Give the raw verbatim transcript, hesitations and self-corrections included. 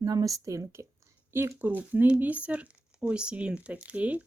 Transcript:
намистинки. І крупний бісер, ось він такий.